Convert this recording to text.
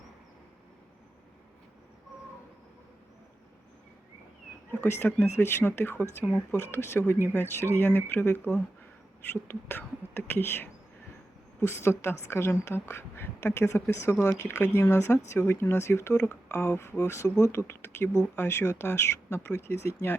Якось так незвично тихо в цьому порту сьогодні ввечері. Я не привикла, що тут отакий пустота, скажімо так. Так я записувала кілька днів назад, сьогодні у нас вівторок, а в суботу тут такий був ажіотаж на протязі дня.